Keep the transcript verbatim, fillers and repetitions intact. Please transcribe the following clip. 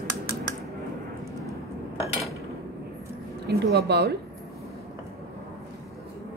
Into a bowl.